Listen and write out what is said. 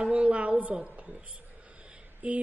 Lá os óculos. E